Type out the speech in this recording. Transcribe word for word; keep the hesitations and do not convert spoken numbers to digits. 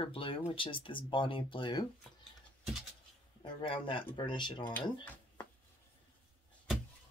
Blue, which is this Bonnie blue, around that and burnish it on.